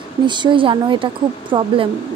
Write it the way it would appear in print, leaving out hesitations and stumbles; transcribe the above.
নিশ্চয়ই জানো এটা খুব প্রবলেম।